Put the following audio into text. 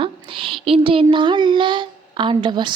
இன்றைய நாளில் ஆண்டவர்.